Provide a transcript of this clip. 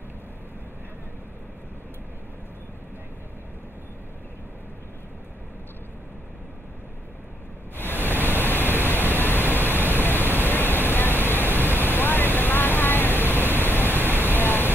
Water's a lot higher. Yeah.